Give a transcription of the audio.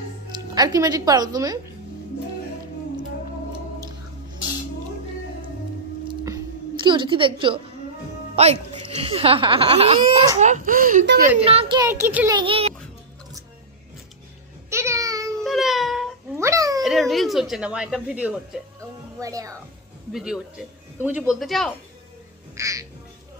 আর কি ম্যাজিক পারো তুমি? কি হচ্ছে, কি দেখছো? ওই তোমার নাকে কিছু লেগে। এটা রিলস হচ্ছে না মা, এটা ভিডিও হচ্ছে। ভিডিও হচ্ছে। তুমি কিছু বলতে চাও?